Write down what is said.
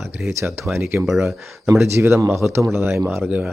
ആഗ്രഹിച്ച് അധ്വാനിക്കുമ്പോൾ നമ്മുടെ ജീവിതം മഹത്വമുള്ളതായി മാറുക.